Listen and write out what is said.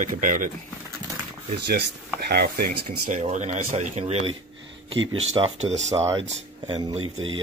Like about it is just how things can stay organized, how you can really keep your stuff to the sides and leave the